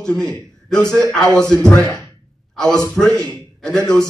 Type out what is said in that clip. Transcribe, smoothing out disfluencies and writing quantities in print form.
To me. They'll say, "I was in prayer. I was praying." And then they'll